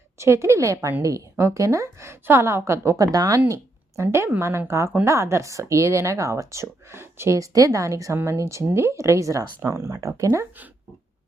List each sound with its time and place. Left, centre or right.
0.2 s speech: right
3.5 s speech: right